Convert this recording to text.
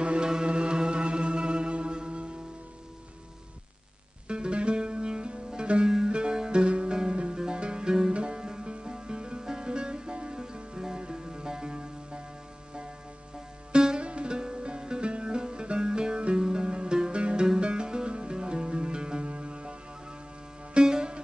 (no speech)